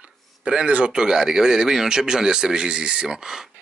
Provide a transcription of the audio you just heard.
Prende sotto carica, vedete, quindi non c'è bisogno di essere precisissimo.